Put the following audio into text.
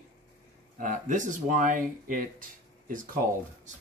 This is why it is called